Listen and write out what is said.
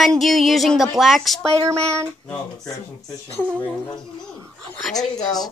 You using the black Spider-Man. No, but grab some fish and bring them down. There you go.